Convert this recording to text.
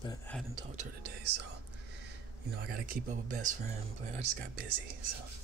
But I hadn't talked to her today, so, you know, I gotta keep up with best friend, but I just got busy, so.